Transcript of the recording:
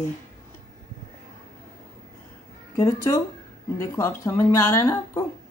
क्या बच्चों, देखो आप समझ में आ रहा है ना आपको।